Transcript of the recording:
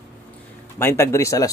Mahintag diri sa alas.